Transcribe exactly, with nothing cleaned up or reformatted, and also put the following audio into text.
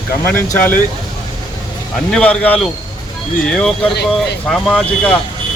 గమనించాలి అన్ని వర్గాలు. ఇది ఏ ఒక్కరికో సామాజిక.